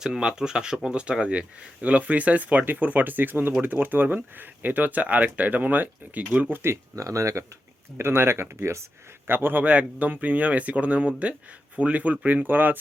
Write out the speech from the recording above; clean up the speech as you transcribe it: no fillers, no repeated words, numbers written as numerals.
মাত্র 750 টাকা দিয়ে। এগুলো ফ্রি সাইজ 44, 46 পর্যন্ত বডিতে পড়তে পারবেন। এটা হচ্ছে আরেকটা, এটা মনে হয় কি গোল কুর্তি না নাইরা কাট? এটা নাইরা কাট ভিউয়ার্স। কাপড় হবে একদম প্রিমিয়াম এসি কটনের মধ্যে, fully full print করা আছে।